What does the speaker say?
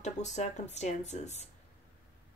Circumstances.